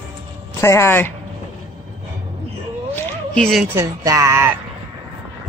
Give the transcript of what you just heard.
Say hi. He's into that.